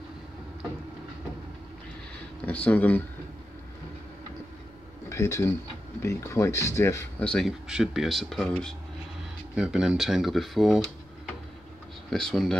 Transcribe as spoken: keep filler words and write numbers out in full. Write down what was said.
Now some of them appear to be quite stiff, as they should be, I suppose. They've been untangled before. This one down.